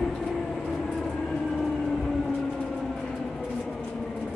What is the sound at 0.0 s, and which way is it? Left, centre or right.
Train, centre.